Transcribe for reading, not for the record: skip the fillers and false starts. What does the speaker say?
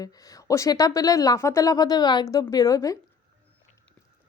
ও সেটা পেলে লাফাতে লাফাতে একদম বেরোবে।